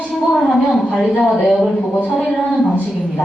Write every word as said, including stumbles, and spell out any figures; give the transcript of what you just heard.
신고를 하면 관리자가 내역을 보고 처리를 하는 방식입니다.